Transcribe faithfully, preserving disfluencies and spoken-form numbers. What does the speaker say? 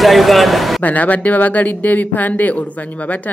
Za Uganda. Bano abadde babagalidde ebipande oluvannyuma.